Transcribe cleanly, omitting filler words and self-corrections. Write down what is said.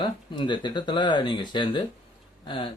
இந்த திட்டத்தில் நீங்கள் சேர்ந்து.